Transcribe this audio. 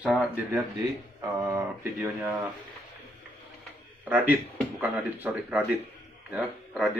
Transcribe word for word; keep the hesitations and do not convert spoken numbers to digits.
Bisa dilihat di uh, videonya Radit, bukan Adit, sorry, Radit ya, Radit.